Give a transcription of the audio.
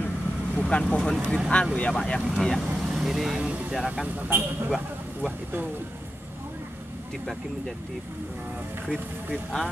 Bukan pohon grade A loh ya Pak ya. Iya. Ini membicarakan tentang buah. Buah itu dibagi menjadi grade A.